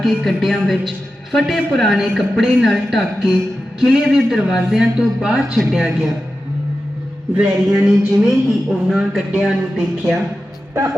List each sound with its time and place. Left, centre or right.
0.0 s speech: centre
7.3 s speech: centre